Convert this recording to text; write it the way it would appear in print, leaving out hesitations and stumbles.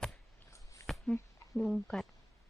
ยุงกัด